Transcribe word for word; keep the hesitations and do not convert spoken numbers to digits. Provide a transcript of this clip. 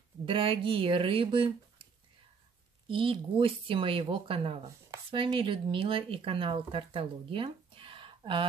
Дорогие рыбы и гости моего канала. С вами Людмила и канал Тартология.